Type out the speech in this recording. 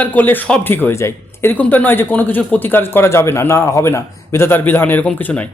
করলে সব ঠিক হয়ে যায়। এরকমটা নয় যে কোনো কিছুর প্রতিকার করা যাবে না, না হবে না, বিধাতার বিধান, এরকম কিছু নয়।